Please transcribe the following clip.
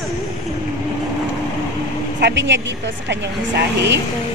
Sabi niya dito sa kanyang mensahe,